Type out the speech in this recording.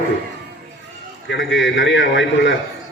எனக்கு நிறைய வாய்ப்புகளை.